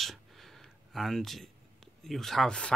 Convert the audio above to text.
And you have